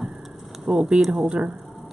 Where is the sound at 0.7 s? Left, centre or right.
Right.